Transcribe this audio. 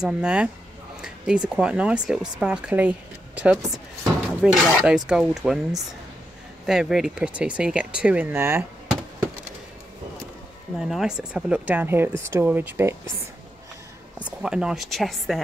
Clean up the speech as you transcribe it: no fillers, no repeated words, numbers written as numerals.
On there. These are quite nice little sparkly tubs. I really like those gold ones. They're really pretty. So you get two in there. And they're nice. Let's have a look down here at the storage bits. That's quite a nice chest there.